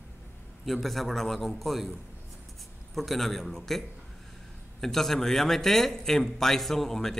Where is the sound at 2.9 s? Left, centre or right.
Centre.